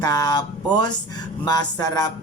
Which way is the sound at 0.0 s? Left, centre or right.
Centre.